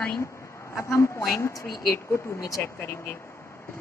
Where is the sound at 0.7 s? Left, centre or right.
Left.